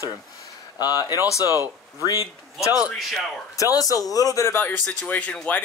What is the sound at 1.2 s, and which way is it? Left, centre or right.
Speech, left.